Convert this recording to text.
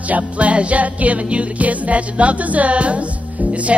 A pleasure giving you the kiss that your love deserves. It's